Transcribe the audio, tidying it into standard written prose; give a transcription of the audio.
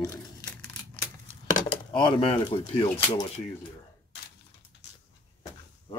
Automatically peeled so much easier. All